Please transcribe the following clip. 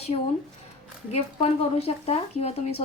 शिवून गिफ्ट पण करू शकता किंवा तुम्ही.